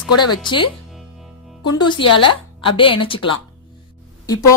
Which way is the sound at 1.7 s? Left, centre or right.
Centre.